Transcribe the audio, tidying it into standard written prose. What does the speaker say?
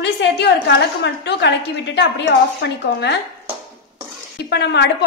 புளி சேர்த்தி ஒரு கலக்கு மட்டும் கலக்கி விட்டுட்டு அப்படியே ஆஃப் பண்ணிக்கோங்க. இப்போ நம்ம அடுப்பு